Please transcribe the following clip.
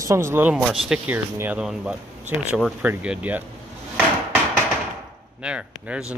This one's a little more stickier than the other one, but seems to work pretty good yet. There's